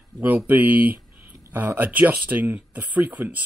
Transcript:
We'll be adjusting the frequency.